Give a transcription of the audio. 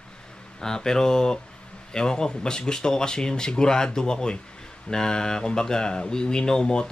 Pero ewan ko, mas gusto ko kasi yung sigurado ako eh, na kumbaga we know.